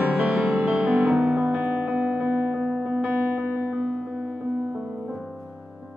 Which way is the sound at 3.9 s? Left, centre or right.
Centre.